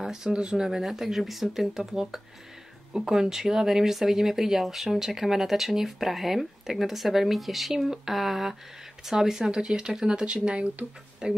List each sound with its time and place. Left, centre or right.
0.0 s speech: centre